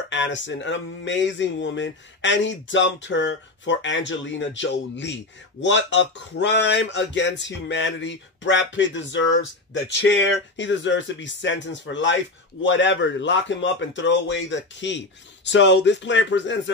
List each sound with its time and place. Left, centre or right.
0.1 s speech: left